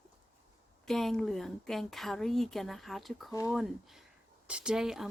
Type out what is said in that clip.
แกงเหลืองแกงคารีกันนะคะทุกคน Today I'm